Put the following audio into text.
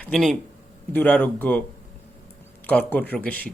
তিনি দুরারোগ্য কর্কট রোগের শিকার।